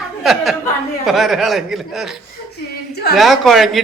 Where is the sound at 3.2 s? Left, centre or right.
Centre.